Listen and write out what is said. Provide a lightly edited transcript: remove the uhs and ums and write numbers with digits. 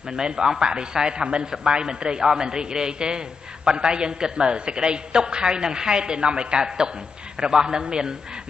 មិនមែនព្រះអង្គបដិសេធថាមិនសប្បាយ មិនត្រេកអរ មិនរីករាយទេ ប៉ុន្តែយើងគិតមើលសេចក្តីទុក្ខហើយនឹងហេតុដែលនាំឲ្យកើតទុក្ខរបស់នឹងមាន។